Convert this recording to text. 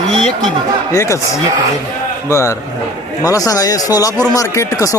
ही एक केली. एकच? एक. बर, मला सांगा, हे सोलापूर मार्केट कसं?